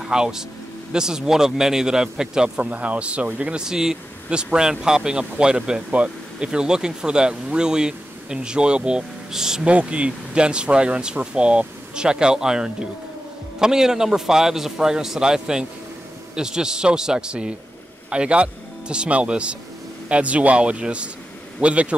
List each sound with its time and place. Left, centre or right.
0.0 s a man's voice: centre